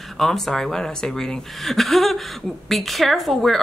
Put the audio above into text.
Oh, I'm sorry. Why did I say reading? Be careful where